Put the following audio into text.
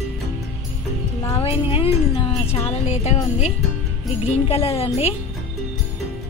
లావైంది కానీ చాలా లేతగా ఉంది. ఇది గ్రీన్ కలర్ అండి.